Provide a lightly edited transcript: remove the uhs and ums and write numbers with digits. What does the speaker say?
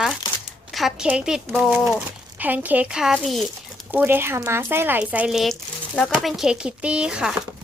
คัพเค้กติดโบ แพนเค้กคาบิ กูเดทามะไส้ไหลไซส์เล็ก แล้วก็เป็นเค้กคิตตี้ค่ะ